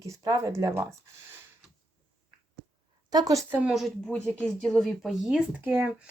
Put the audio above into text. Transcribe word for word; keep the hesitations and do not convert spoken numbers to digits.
Справи для вас. Також це можуть бути якісь ділові поїздки.